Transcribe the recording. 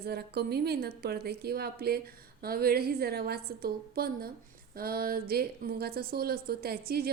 जरा कमी मेहनत पडते किंवा आपले वेळही जरा वाचतो. पण जे मुगाचा सोल असतो त्याची.